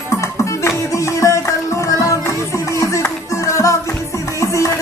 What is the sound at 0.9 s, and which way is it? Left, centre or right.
Music, left.